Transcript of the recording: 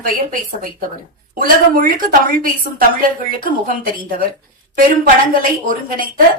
பெயர் பேச வைத்தவர். உலகம் முழுக்க தமிழ் பேசும் தமிழர்களுக்கு முகம் தெரிந்தவர். பெரும் படங்களை ஒருங்கிணைத்த